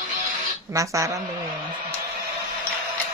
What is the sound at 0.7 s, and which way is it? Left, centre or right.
Speech, right.